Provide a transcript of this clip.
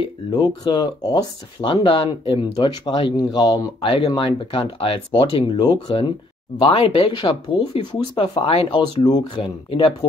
Lokeren Oost-Vlaanderen, im deutschsprachigen Raum allgemein bekannt als Sporting Lokeren, war ein belgischer Profifußballverein aus Lokeren. In der